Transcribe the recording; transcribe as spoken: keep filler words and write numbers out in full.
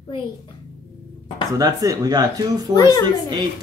Wait. So that's it. We got two, four, six, eight,